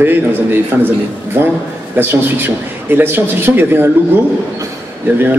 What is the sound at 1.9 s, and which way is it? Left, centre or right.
A man's voice, right.